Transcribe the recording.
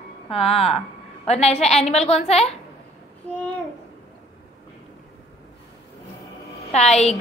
हाँ, और national animal कौन सा है? टाइगर।